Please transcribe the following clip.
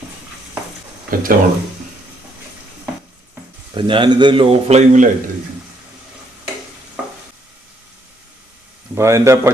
പച്ചമുളക്. അപ്പം ഞാനിത് ലോ ഫ്ലെയിമിലായിട്ടിരിക്കുന്നു. അപ്പോൾ അതിന്റെ.